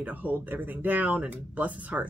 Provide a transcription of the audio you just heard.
To hold everything down, and bless his heart.